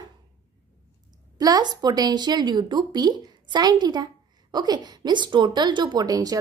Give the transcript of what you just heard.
Plus potential due to P sine theta. Okay, means total जो potential.